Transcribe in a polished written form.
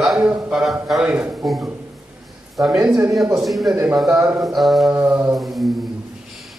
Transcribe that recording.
Horario para Carolina. También sería posible demandar.